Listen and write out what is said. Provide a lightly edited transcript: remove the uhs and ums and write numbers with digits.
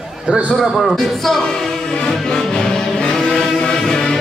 Tres hurras por.